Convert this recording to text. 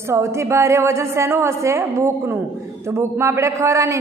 સૌથી ભારે વજન શેનું હશે? બુકનું. તો બુકમાં આપણે ખરાની.